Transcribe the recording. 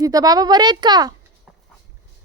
तिथं बाबा बरे आहेत का?